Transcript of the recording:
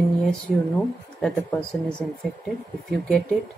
Yes, you know that the person is infected. If you get it,